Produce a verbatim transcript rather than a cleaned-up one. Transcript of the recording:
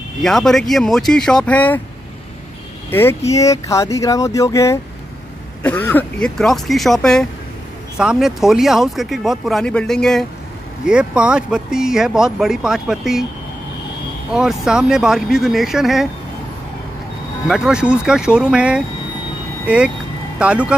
यहाँ पर एक ये मोची शॉप है, एक ये खादी ग्रामोद्योग है, ये क्रॉक्स की शॉप है। सामने थोलिया हाउस करके एक बहुत पुरानी बिल्डिंग है। ये पांच बत्ती है, बहुत बड़ी पांच बत्ती। और सामने बारबेक्यू नेशन है, मेट्रो शूज़ का शोरूम है, एक तालुका।